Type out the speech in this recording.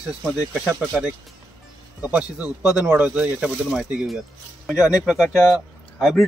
मध्ये कशा प्रकारे कपाशीचं उत्पादन वाढवायचं याच्याबद्दल माहिती घेऊयात. म्हणजे अनेक प्रकारच्या हायब्रिड.